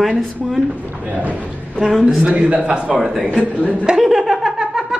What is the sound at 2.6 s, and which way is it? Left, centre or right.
A man's voice, right.